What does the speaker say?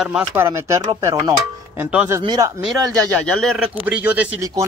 Más para meterlo, pero no. Entonces mira, mira el de allá, ya le recubrí yo de silicona.